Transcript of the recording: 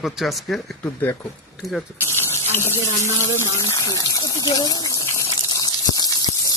হচ্ছে আজকে একটু দেখো, ঠিক আছে? আজকে রান্না হবে মাংস। একটু জোরে বলো।